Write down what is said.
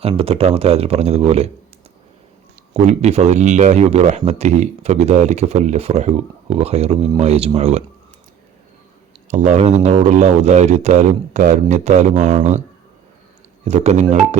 58-ാമത്തെ ആയത്തിൽ പറഞ്ഞതുപോലെ, കുൽ ബി ഫളില്ലാഹി വബി റഹ്മത്തിഹി ഫബിദാലിക ഫല്യഫ്റഹു ഹുവ ഖൈറു മിമ്മാ യജ്മഊൻ. അള്ളാഹു നിങ്ങളോടുള്ള ഔദാര്യത്താലും കാരുണ്യത്താലുമാണ് ഇതൊക്കെ നിങ്ങൾക്ക്